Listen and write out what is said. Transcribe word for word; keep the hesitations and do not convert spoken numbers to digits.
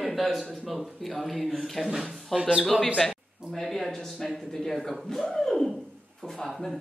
Those with milk, we arguing on camera. Hold on, we'll be back. Or maybe I just make the video go for five minutes.